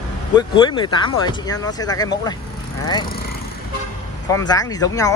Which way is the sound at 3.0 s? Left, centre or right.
Left.